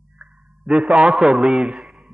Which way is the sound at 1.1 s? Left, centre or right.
Centre.